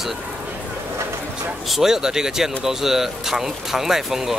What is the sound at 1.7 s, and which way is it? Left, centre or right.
Speech, centre.